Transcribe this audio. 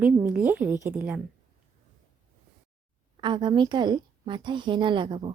মিলিয়ে রেখে দিলাম। আগামীকাল মাথায় হেনা লাগাবো।